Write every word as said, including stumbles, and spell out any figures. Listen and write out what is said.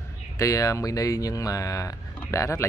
Cây mini nhưng mà đã rất là.